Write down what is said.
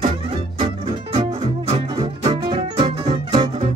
(no speech)